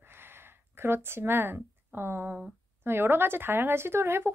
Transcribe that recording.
그렇지만 여러 가지 다양한 시도를 해보고.